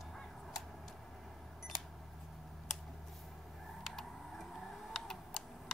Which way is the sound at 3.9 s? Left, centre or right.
Centre.